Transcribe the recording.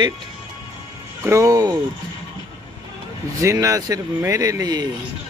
क्रोध, जीना सिर्फ मेरे लिए।